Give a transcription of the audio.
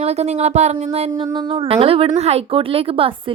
നിങ്ങളെ പറഞ്ഞു തന്നുള്ളൂ. ഞങ്ങൾ ഇവിടുന്ന് ഹൈക്കോർട്ടിലേക്ക് ബസ്സിൽ.